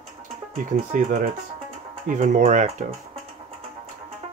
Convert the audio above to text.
You can see that it's even more active.